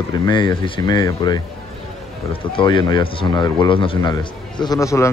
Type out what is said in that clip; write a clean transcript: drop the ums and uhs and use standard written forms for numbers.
4:30, 6:30 por ahí. Pero está todo lleno ya esta zona del vuelos nacionales. Esta zona solo.